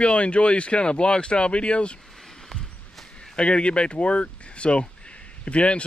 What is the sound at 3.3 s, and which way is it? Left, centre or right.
Speech, left.